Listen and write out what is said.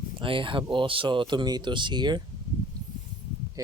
I have also tomatoes here.